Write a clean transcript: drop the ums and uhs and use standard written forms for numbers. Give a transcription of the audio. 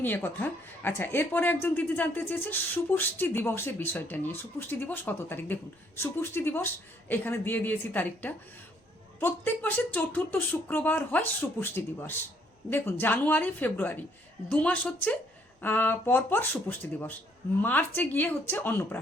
নিয়ে কথা। আচ্ছা, এরপরে একজন দিদি জানতে চেয়েছে সুপুষ্টি দিবসের বিষয়টা নিয়ে। সুপুষ্টি দিবস কত তারিখ? দেখুন, সুপুষ্টি দিবস এখানে দিয়ে দিয়েছি তারিখটা। প্রত্যেক মাসের চতুর্থ শুক্রবার হয় সুপুষ্টি দিবস। দেখুন, জানুয়ারি ফেব্রুয়ারি 2 মাস হচ্ছে পরপর সুপুষ্টি দিবস, মার্চে গিয়ে হচ্ছে অন্নপ্রাশন।